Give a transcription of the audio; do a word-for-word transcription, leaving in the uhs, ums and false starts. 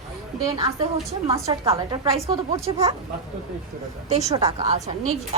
দেন আছে হচ্ছে mustard colour. এটার প্রাইস কত পড়ছে ভাই? মাত্র তেইশশো টাকা। তেইশশো টাকা। আচ্ছা, নেক্সট।